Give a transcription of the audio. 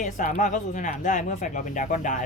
สามารถเข้าสู่สนามได้เมื่อ flag เราเป็น Dragon ได.